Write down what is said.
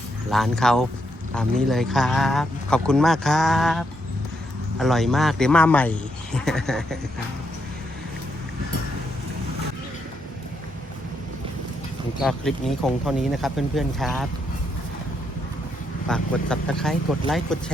ร้านเขาตามนี้เลยครับ ขอบคุณมากครับ อร่อยมาก เดี๋ยวมาใหม่ นี่ก็คลิปนี้คงเท่านี้นะครับเพื่อนๆครับ ฝากกด subscribe กดไลค์กดแชร์